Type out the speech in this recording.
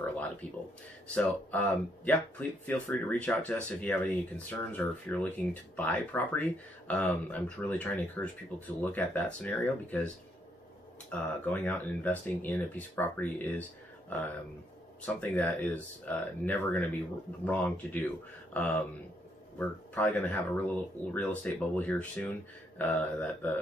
For a lot of people. So yeah, please feel free to reach out to us if you have any concerns or if you're looking to buy property. I'm really trying to encourage people to look at that scenario because going out and investing in a piece of property is something that is never going to be wrong to do. We're probably going to have a real real estate bubble here soon that the